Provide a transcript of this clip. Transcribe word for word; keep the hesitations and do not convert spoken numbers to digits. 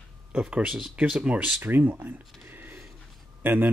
Of course, it gives it more streamline. And then